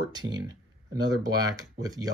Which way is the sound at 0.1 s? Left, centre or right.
Centre.